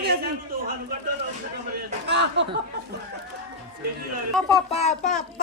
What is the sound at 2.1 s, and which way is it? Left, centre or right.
Speech, right.